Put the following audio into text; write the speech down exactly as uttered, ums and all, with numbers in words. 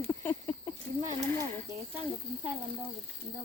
Mana mo ko che sang ko tin sa lan do.